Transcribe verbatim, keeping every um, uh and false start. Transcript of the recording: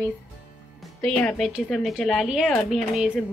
तो यहाँ पे अच्छे से हमने चला लिया है और भी हमें इसे।